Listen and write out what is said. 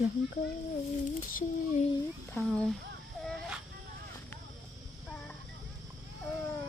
Zoo nkauj ib sij thaum.